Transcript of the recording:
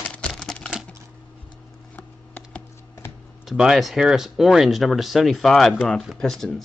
Tobias Harris, orange, number to 75, going out to the Pistons.